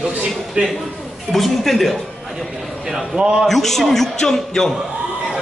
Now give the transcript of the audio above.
역시 국대. 무슨 국대인데요? 아니요, 그냥 국대라고. 와, 66.0.